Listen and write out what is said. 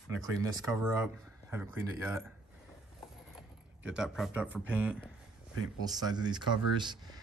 I'm gonna clean this cover up. Haven't cleaned it yet. Get that prepped up for paint. Paint both sides of these covers.